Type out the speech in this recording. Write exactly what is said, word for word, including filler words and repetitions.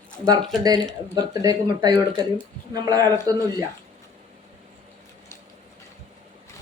Birthday ബർത്ത്ഡേക്ക് മിഠായി കൊടുക്കലും നമ്മളെ കാലത്തൊന്നുമില്ല.